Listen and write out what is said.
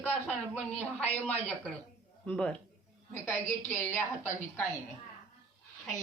का असं पण हे हाय माझ्याकडे. बर. मी काय घेतलेल्या हाताने काही नाही. हाय.